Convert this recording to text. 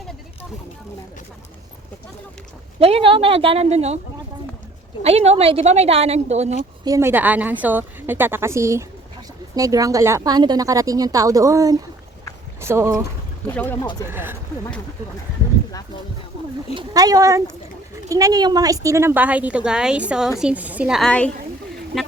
Ayun oh, may hagdanan doon oh. Ayun oh, may, di ba may daanan doon oh? Ayun, may daanan. So, nagtataka si Negrang Gala, paano daw nakarating yung tao doon? So, ayun. Tingnan nyo yung mga estilo ng bahay dito, guys. So, since sila ay